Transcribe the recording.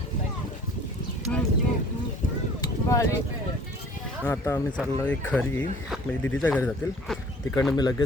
भारी. आता आम्ही चाललो आहे घरी, म्हणजे दिदीच्या घरी जातील. तिकडनं मी लगेच.